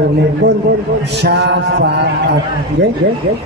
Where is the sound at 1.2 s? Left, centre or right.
Right.